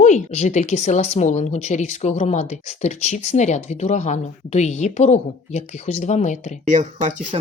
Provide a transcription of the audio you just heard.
Жительки села Смолин Гончарівської громади, стирчить снаряд від урагану. До її порогу якихось 2 метри. Я в хаті.